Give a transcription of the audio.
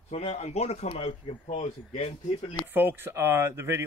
So now I'm going to come out, you can pause again. People, folks, the video.